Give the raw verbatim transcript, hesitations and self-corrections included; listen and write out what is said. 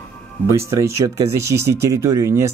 Быстро и четко зачистить территорию, не.